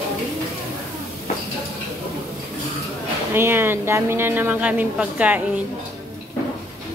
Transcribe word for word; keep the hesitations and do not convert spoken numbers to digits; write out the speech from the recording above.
Ayan, dami na naman kaming pagkain.